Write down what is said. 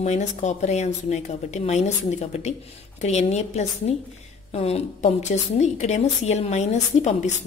Minus copper ions ఉన్నాయి కాబట్టి, minus ఉంది కాబట్టి ఇక్కడ Na ప్లస్ని పంప్ చేస్తుంది, ఇక్కడేమో Cl మైనస్ని పంపిస్తుంది.